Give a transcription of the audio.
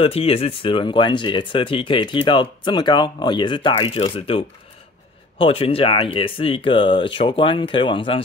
侧踢也是齿轮关节，侧踢可以踢到这么高哦，也是大于90度。后裙甲也是一个球关，可以往上。